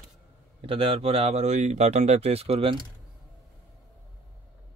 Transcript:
এটা দেওয়ার পরে আবার ওই বাটনটায় প্রেস করবেন।